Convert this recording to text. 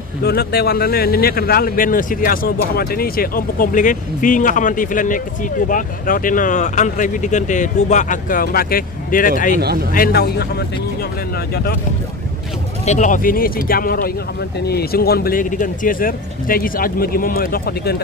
Loolu nag day war na ne nekk na daal benn situation boo xamante ni c'est un peu compliqué fii nga xamante ni fi la nekk si Touba, rawatina entrée bi diggante Touba ak Mbacké, di rek ay ndaw yi nga xamante ni ñoom leen jot teg loxo fii nii si jamono yi nga xamante ni si ngoon ba léegi diggante 16 heures tey ji si àjjuma gi moom mooy dox diggante.